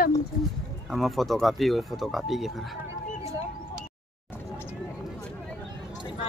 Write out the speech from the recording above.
ꯑꯃ ꯐꯣꯇꯣ ꯀꯥꯞꯄꯤꯌꯨ, ꯐꯣꯇꯣ ꯀꯥꯞꯄꯤꯒꯦ ꯈꯔ꯫